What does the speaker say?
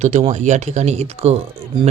तेव्हा या ठिकाणी इतकं.